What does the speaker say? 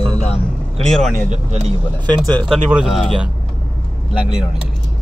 இதெல்லாம் கிளியர் பண்ணி சொல்லிக்க போல. ஃபென்ஸை தள்ளி போட சொல்லியிருக்கேன். எல்லாம் கிளியர் பண்ணி சொல்லி.